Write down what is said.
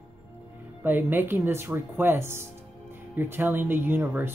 By making this request, you're telling the universe